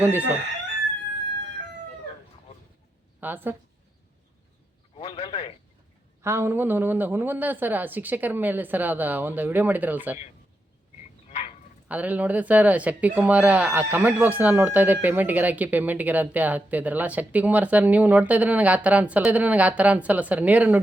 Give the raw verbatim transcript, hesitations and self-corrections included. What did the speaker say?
ಹುನಗುಂದಿ sir. ಹಾಂ sir. ಹಾಂ, Hungund Hungund Hungund sir. ಆ ಶಿಕ್ಷಕರ ಮೇಲೆ ಸರ್, ಅದು ಒಂದು ವಿಡಿಯೋ ಮಾಡಿದ್ರಲ್ಲ ಸರ್, ಅದರಲ್ಲಿ ನೋಡಿದೆ ಸರ್. ಶಕ್ತಿ ಕುಮಾರ ಆ ಕಮೆಂಟ್ ಬಾಕ್ಸ್ ನಾನು ನೋಡ್ತಾ ಇದ್ದೆ, ಪೇಮೆಂಟ್ ಗಿರಾಕಿ ಪೇಮೆಂಟ್ ಗಿರ ಅಂತ ಹಾಕ್ತಿದ್ರಲ್ಲ ಶಕ್ತಿ ಕುಮಾರ್ ಸರ್. ನೀವು ನೋಡ್ತಾ ಇದ್ರೆ ನನಗೆ ಆ ಥರ ಅನ್ಸಲ್ಲ, ಇದ್ರೆ ನನಗೆ ಆ ಥರ ಅನ್ಸಲ್ಲ ಸರ್. ನೇರ.